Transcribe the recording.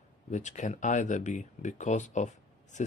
which can either be because of